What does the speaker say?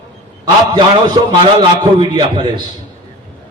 આપ જાણો છો, મારા લાખો વિડિયા ફરે છે.